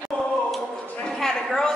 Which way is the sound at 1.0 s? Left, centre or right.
Centre.